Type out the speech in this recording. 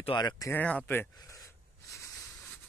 तो आ रखे हैं यहाँ पे।